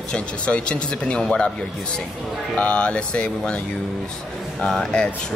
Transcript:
Changes. So it changes depending on what app you're using. Okay. Let's say we want to use Edge.